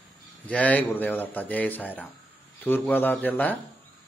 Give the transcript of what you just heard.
జై గురుదేవదత్త, జై సాయిరాం. తూర్పుగోదావరి జిల్లా.